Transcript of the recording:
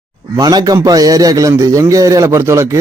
வணக்கம்ப்பா. ஏரியாக்கிலேருந்து எங்கள் ஏரியாவில் பொறுத்தளவுக்கு.